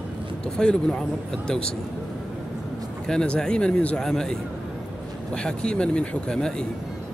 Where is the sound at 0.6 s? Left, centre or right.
Centre.